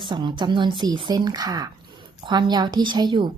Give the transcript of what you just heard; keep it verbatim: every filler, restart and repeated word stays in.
สองจำนวน สี่ เส้นค่ะ ความยาวที่ใช้อยู่